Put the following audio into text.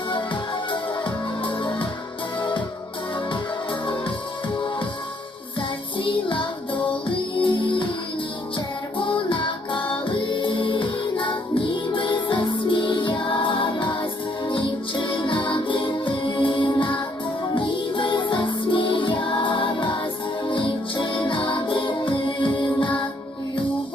Зацвіла в долині червона калина, ніби засміялась дівчина дитина, ніби засміялась дівчина дитина.